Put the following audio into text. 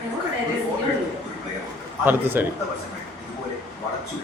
വലത്ത് സൈഡിൽ.